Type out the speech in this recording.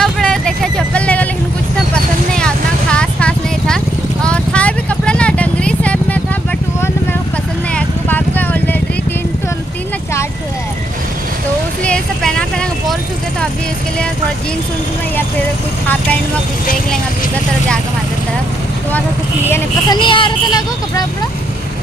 कपड़ा देखा, चप्पल लेगा, लेकिन कुछ ना पसंद नहीं आया, उतना खास खास नहीं था। और था भी कपड़ा ना डंगरी शेप में था, बट वो ना मेरे को पसंद नहीं आया क्योंकि बाबू का ऑलरेडी तीन ना चार ठो है, तो इसलिए सब पहना पहना के बोर चुके। तो अभी इसके लिए थोड़ा जीन्स उन्स में या फिर कुछ हाफ पैंट में कुछ देख लेंगे अभी उधर तरफ जाकर मार्केट तरफ, तो वहाँ से कुछ लिया नहीं, पसंद नहीं आ रहा था ना को कपड़ा वपड़ा।